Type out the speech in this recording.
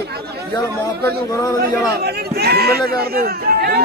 ఇవాళ మా అభ్యర్థులు కొనాలని ఇలా ఎమ్మెల్యే గారిని.